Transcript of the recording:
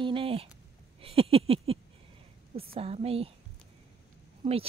แน่ อุตส่าห์ไม่